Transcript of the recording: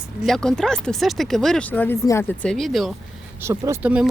Для контрасту все ж таки вирішила відзняти це відео, щоб просто ми.